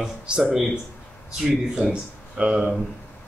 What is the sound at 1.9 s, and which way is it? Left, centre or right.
Speech, centre.